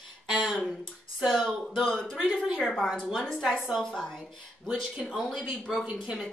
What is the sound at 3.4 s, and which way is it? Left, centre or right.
A woman's voice, centre.